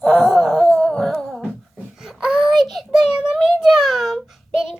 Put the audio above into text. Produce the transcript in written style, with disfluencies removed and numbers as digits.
Ay, dayanamayacağım. Benim